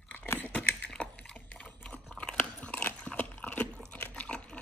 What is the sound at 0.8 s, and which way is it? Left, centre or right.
Chewing, centre.